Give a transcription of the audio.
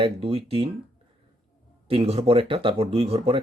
1 2 3, 3 ঘর পর একটা, তারপর 2 ঘর পর।